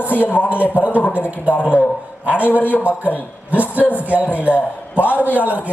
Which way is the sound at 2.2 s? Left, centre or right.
Right.